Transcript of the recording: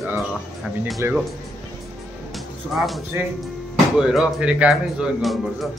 हामी निक्लेको। सो अब चाहिँ गएर फेरि कामै जोइन गर्नुपर्छ।